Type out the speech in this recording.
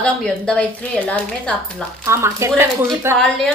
எந்த வயசுலயும் எல்லாருமே சாப்பிடலாம். ஆமாம், கெட்ட ஊற வச்சு பால்லையும்.